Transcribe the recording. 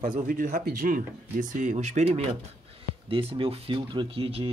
Fazer um vídeo rapidinho desse um experimento desse meu filtro aqui de